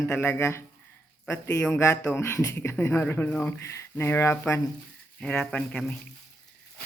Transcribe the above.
Talaga. Pati yung gatong, hindi kami marunong. Nahirapan. Nahirapan kami.